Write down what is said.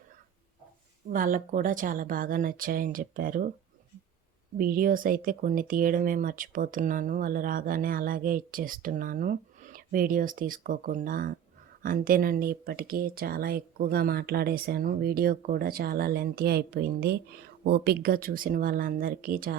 వాళ్ళకు కూడా చాలా బాగా నచ్చాయని చెప్పారు. వీడియోస్ అయితే కొన్ని తీయడమే మర్చిపోతున్నాను, వాళ్ళు రాగానే అలాగే ఇచ్చేస్తున్నాను వీడియోస్ తీసుకోకుండా. అంతేనండి, ఇప్పటికీ చాలా ఎక్కువగా మాట్లాడేశాను. వీడియో కూడా చాలా లెంతీ అయిపోయింది. ఓపిక్గా చూసిన వాళ్ళందరికీ చాలా.